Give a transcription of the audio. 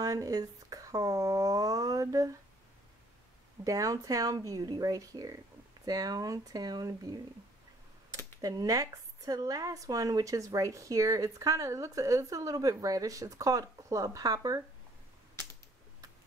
One is called Downtown Beauty right here. Downtown Beauty. The next to last one, which is right here, it's kind of, it looks, it's a little bit reddish. It's called Club Hopper.